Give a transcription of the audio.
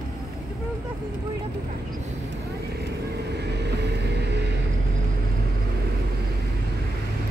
Tú preguntaste si puedo ir a tu casa.